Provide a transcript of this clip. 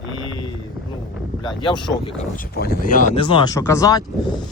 І, ну, блядь, я в шокі, короче, поняли. Я не знаю, що казати.